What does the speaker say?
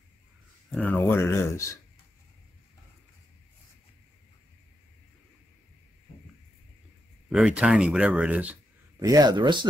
I don't know what it is. Very tiny, whatever it is. But yeah, the rest of